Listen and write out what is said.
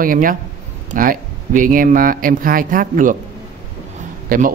Anh em nhé. Đấy, vì anh em em khai thác được cái mẫu.